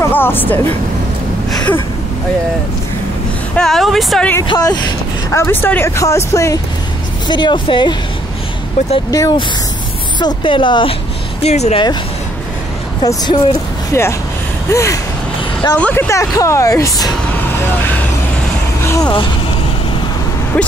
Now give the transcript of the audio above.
From Austin. Oh yeah. Yeah, I will be starting a cosplay video thing with a new flippin' username. Because who would, yeah. Now look at that cars. Yeah. Oh. We